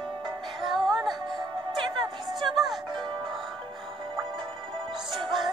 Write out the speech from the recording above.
Melaona, Tifa Shuba. Shuba.